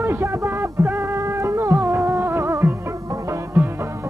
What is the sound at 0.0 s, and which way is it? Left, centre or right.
Music, right.